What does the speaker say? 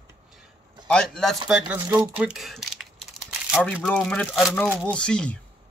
Alright, let's pack, let's go quick. Are we below a minute? I don't know, we'll see.